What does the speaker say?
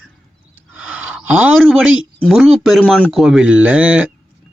ஆறுபடை முருகப்பெருமான் கோவிலில்.